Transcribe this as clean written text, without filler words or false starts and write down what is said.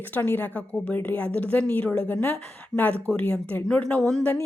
Extra ನೀರು ಹಾಕಕ್ಕೆ ಹೋಗ್ಬೇಡ್ರಿ, ಅದ್ರದ್ದು ನೀರೊಳಗನ ನಾದ್ಕೋರಿ ಅಂತೇಳಿ. ನೋಡಿರಿ, ನಾವು ಒಂದನ್ನು.